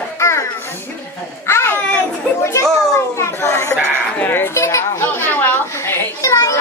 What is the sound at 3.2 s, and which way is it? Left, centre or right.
Chatter, left.